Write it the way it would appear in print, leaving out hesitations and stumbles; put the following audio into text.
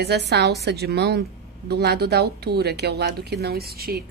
Faz essa alça de mão do lado da altura, que é o lado que não estica.